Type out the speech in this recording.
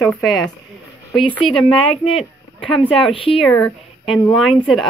So fast. But you see the magnet comes out here and lines it